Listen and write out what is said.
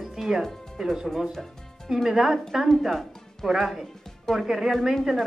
Dinastía de los Somoza. Y me da tanta coraje, porque realmente la